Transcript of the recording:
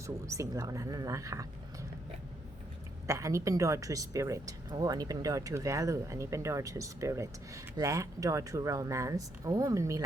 สู่สิ่งเหล่านั้นนะคะ แต่อันนี้เป็น door to spirit โอ้ อันนี้เป็น door to value อันนี้เป็น door to spirit และ door to romance โอ้ มันมีหล